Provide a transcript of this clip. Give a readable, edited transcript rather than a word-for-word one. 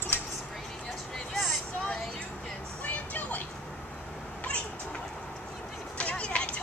When it was raining yesterday, Yeah, I saw Dukas. What are you doing? What are you doing? Give me that.